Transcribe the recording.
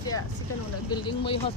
ꯁꯤ ꯀꯩꯅꯣꯅ ꯕꯤꯜꯗꯤꯡ ꯃꯣꯏ.